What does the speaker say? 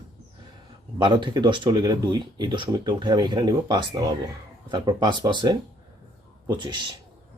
12 থেকে 10 চলে গেলে 2, এই দশমিকটা উঠে আমি এখানে নেব 5 নামাবো, তারপর 5 5-এ 25।